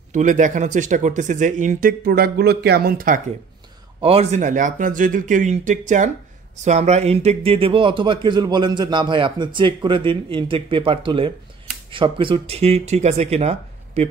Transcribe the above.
তুলে দেখানোর চেষ্টা করতেছি যে ইনটেক প্রোডাক্টগুলো কেমন থাকে অরিজিনালি। আপনার যদি কেউ ইনটেক চান, সো আমরা ইনটেক দিয়ে দেবো, অথবা কেউ যদি বলেন যে না ভাই আপনি চেক করে দিন ইনটেক পেপার তুলে সব কিছু ঠিক আছে কিনা।